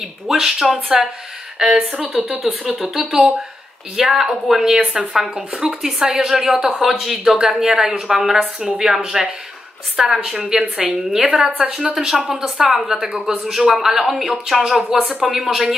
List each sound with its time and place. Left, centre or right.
0.3 s a woman's voice: centre
4.6 s a woman's voice: centre
7.3 s a woman's voice: right
10.6 s a woman's voice: right
11.1 s a woman's voice: centre